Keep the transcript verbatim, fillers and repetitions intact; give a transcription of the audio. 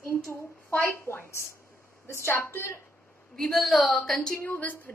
into five points. This chapter we will uh, continue with.